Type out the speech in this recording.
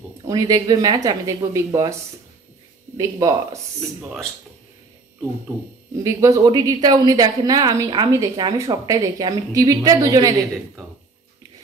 উনি দেখবে ম্যাচ, আমি দেখবো big boss. Big boss. Big Boss 2 2। Big boss ওটিটিটা উনি দেখে না, আমি দেখি, আমি সবটাই দেখি। আমি টিভিটা দুজনে দেখি। देखता हूँ।